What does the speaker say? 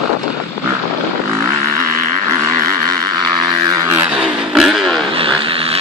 (no speech)